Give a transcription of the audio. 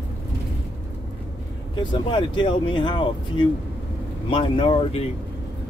Can somebody tell me how a few minority